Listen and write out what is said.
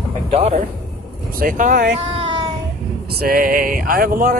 My daughter, say hi. Hi. Say, I have a lot